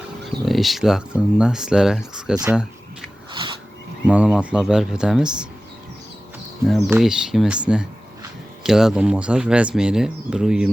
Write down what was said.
Bu eshiklar haqida sizlarga qisqacha ma'lumotlar berib o'tamiz. Bu eshigimizni keladigan bo'lsak, razmeri 1.20.